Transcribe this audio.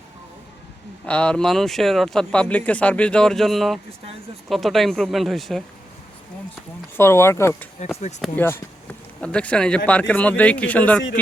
আর মানুষের অর্থাৎ পাবলিককে সার্ভিস দেওয়ার জন্য কতটা ইমপ্রুভমেন্ট হয়েছে। For workout. আর দেখছেন, এই যে পার্কের মধ্যেই কি সুন্দর।